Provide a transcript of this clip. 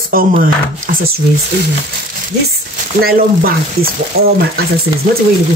All my accessories in here. This nylon bag is for all my accessories. Nothing wey you go.